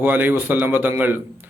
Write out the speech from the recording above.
അലൈഹി വസല്ലമ തങ്ങൾ.